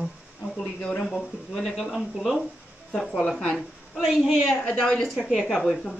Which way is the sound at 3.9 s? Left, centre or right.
Centre.